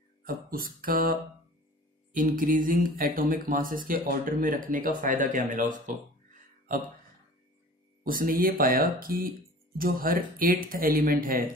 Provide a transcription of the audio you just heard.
अब उसका increasing atomic masses के ऑर्डर में रखने का फ़ायदा क्या मिला उसको? अब उसने ये पाया कि जो हर एट्थ एलिमेंट है।